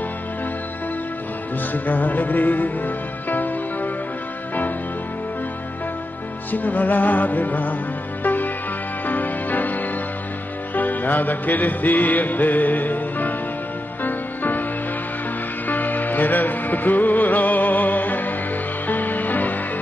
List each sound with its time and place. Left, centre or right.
1.7 s music: left
6.5 s music: left
15.6 s music: left